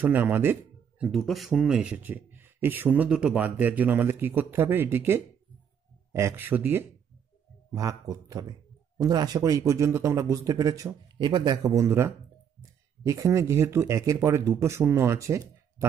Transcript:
আমাদের দুটো শূন্য এসেছে। এই শূন্য দুটো বাদ দেওয়ার জন্য আমাদের কি করতে হবে? এটিকে 100 দিয়ে ভাগ করতে হবে। বন্ধুরা, আশা করি এই পর্যন্ত তোমরা বুঝতে পেরেছ। এবার দেখো বন্ধুরা, এখানে যেহেতু একের পরে দুটো শূন্য আছে,